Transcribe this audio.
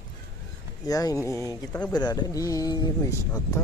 Ya, ini kita berada di wisata.